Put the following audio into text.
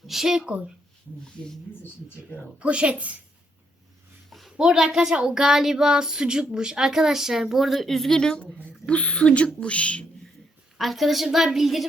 Şey koy. Poşet. Bu arada arkadaşlar o galiba sucukmuş. Arkadaşlar bu arada üzgünüm. Bu sucukmuş. Arkadaşımdan bildirim.